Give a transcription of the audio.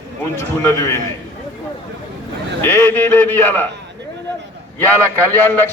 ఉంచుకున్నది ఏది? ఏదీ లేదు. ఇవాళ కళ్యాణ లక్ష్మి.